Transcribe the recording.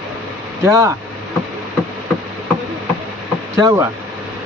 क्या क्या हुआ?